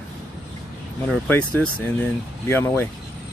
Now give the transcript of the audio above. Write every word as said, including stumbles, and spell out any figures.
I'm gonna replace this and then be on my way.